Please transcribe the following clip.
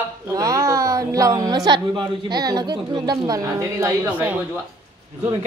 Nó lồng nó sật. Thế là nó cứ đâm vào. À, thế thì lấy lồng đấy luôn chú ạ.